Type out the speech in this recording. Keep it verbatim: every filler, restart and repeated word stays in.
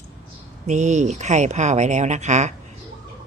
นี่ไข่ผ่าไว้แล้วนะคะ